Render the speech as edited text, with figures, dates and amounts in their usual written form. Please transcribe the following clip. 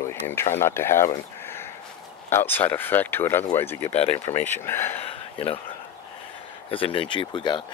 And try not to have an outside effect to it, otherwise you get bad information, you know. There's a new Jeep we got.